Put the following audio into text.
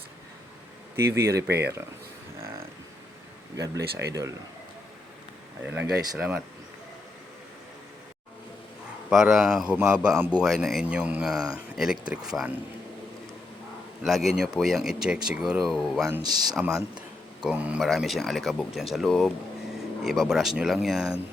TV Repair. God bless, idol. Ayun lang guys, salamat. Para humaba ang buhay ng inyong electric fan, lagi nyo po yung i-check siguro once a month kung marami siyang alikabok dyan sa loob. Ibabrush nyo lang yan.